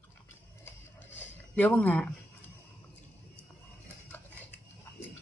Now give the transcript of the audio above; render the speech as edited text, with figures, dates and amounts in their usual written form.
เหลียวเบิ่งหน้า